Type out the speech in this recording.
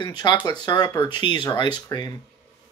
Chocolate syrup or cheese or ice cream.